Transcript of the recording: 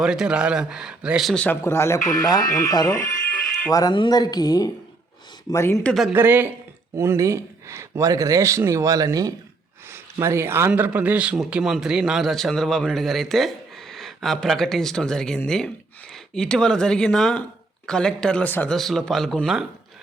ఎవరైతే రేషన్ షాప్కు రాలేకుండా ఉంటారో వారందరికీ మరి ఇంటి దగ్గరే ఉండి వారికి రేషన్ ఇవ్వాలని మరి ఆంధ్రప్రదేశ్ ముఖ్యమంత్రి నారా చంద్రబాబు నాయుడు గారు అయితే ప్రకటించడం జరిగింది. ఇటీవల జరిగిన కలెక్టర్ల సదస్సులో పాల్గొన్న.